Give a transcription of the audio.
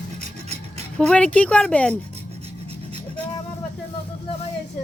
ফুবের কি করবেন? আমার বাচ্চা নতুন জামাই।